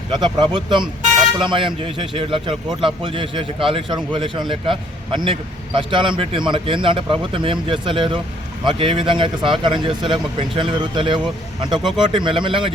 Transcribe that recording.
గత ప్రభుత్వం అప్పులమయం చేసేసి 7 లక్షల కోట్ల అప్పులు చేసేసి కాళేశ్వరం గోలేశ్వరం లెక్క అన్ని కష్టాలను పెట్టి మనకేందంటే ప్రభుత్వం ఏం చేస్తలేదు, మాకు ఏ విధంగా అయితే సహకారం చేస్తలేవు, మాకు పెన్షన్లు పెరుగుతలేవు అంటే ఒక్కొక్కటి మెల్లమెల్లగా.